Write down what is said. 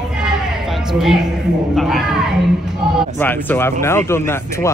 Thanks, mate. Right, so I've now done that twice.